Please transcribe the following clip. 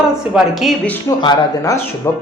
రాశి వారికి విష్ణు ఆరాధన శుభ.